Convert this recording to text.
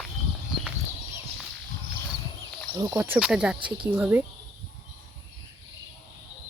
ও কচ্ছপটা যাচ্ছে কিভাবে।